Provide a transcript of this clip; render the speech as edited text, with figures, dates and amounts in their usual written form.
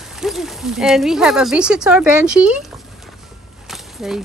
And we have a visitor, Benji. There you